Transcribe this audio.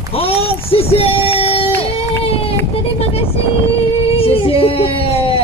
好，谢谢。 Terima kasih。谢谢。